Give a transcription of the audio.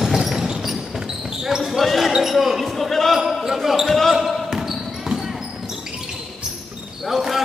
Blisko Hela, blisko Hela.